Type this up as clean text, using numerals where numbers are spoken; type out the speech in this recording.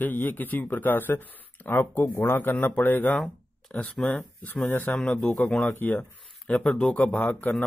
ये किसी भी प्रकार से आपको गुणा करना पड़ेगा। इसमें जैसे हमने 2 का गुणा किया या फिर 2 का भाग करना।